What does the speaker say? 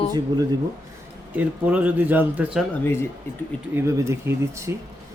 কিছু বলে দিব। এরপরও যদি জানতে চান, আমি এই যে একটু একটু এইভাবে দেখিয়ে দিচ্ছি।